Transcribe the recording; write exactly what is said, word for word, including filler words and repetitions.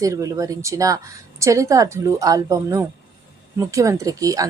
వెలువరించిన చరితార్థులు ఆల్బమ్ను ముఖ్యమంత్రికి.